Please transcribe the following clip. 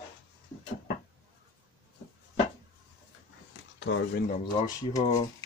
Tak, vyndám z dalšího.